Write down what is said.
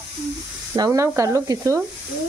नाव नाव कर लो किसु।